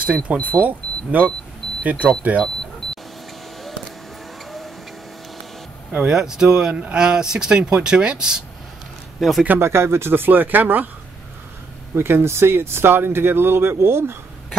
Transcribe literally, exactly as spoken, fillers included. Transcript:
sixteen point four. Nope, it dropped out. There we are, it's doing uh, sixteen point two amps. Now if we come back over to the FLIR camera, we can see it's starting to get a little bit warm.